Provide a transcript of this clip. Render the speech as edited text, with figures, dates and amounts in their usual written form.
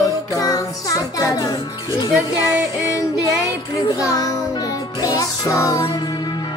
Quand ça t'adonne que je deviens une bien plus grande personne.